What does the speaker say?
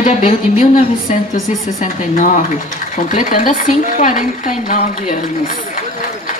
De abril de 1969, completando assim 49 anos.